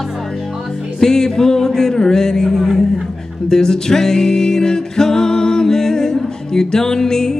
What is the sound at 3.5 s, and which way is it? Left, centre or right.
Music, centre.